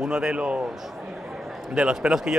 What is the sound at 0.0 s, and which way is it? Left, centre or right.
Speech, centre.